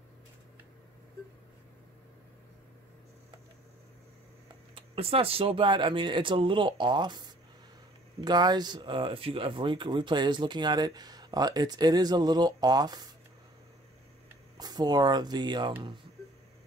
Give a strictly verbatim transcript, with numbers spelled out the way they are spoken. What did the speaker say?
It's not so bad. I mean, it's a little off, guys. Uh, if you if re replay is looking at it, uh, it's it is a little off for the um.